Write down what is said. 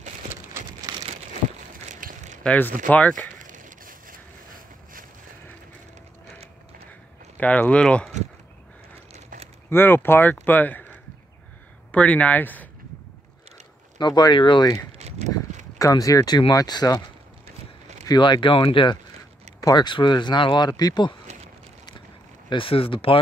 There's the park. Got a little park, but pretty nice. Nobody really comes here too much, so if you like going to parks where there's not a lot of people, this is the park.